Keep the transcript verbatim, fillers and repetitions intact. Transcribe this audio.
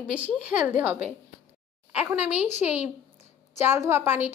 বেশি হেলদি হবে। এখন আমি সেই চাল ধোয়া পানি।